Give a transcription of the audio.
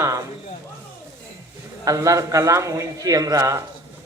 আল্লাহর কালাম হুনছি আমরা।